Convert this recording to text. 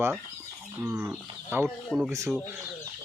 বা আউট কোনো কিছু।